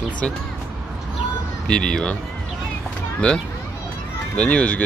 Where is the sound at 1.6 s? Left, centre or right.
Centre.